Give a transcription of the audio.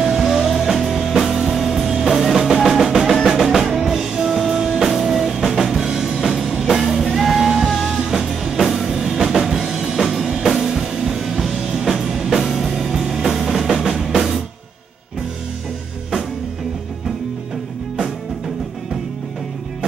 Paranoid. Yeah.